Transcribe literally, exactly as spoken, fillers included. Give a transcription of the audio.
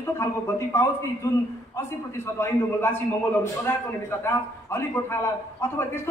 यस्तो खालको गति पाओस् कि जुन अस्सी प्रतिशत अहिन्दू मूलवासी मङ्गोलहरू सदाको निमित्त दास हली गोठाला अथवा त्यस्तो।